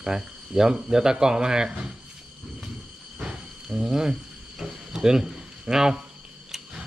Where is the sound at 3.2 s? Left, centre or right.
Right.